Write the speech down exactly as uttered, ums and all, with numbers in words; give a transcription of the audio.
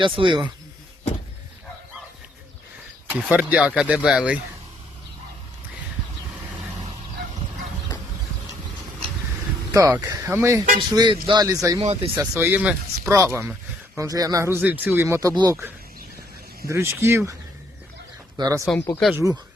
Щасливо. Такий фордяка дебелий. Так, а ми пішли далі займатися своїми справами. Вже я нагрузив цілий мотоблок дрючків. Зараз вам покажу.